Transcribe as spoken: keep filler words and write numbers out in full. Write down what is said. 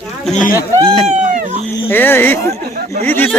ए, ही- ही दिस.